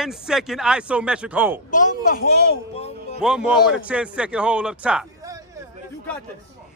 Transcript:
10-second isometric hold. One more with a 10-second hold up top. You got this.